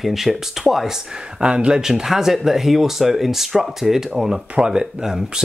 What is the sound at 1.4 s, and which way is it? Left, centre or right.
Speech, right.